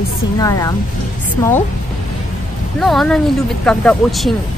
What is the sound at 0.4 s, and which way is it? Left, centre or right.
Speech, centre.